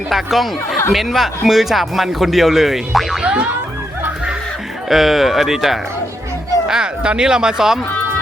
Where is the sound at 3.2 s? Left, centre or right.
Centre.